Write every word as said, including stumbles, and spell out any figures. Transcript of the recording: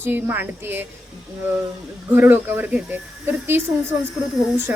मांडतीये, घर डोक्यावर घेते, तर ती सुसंस्कृत होऊ शक.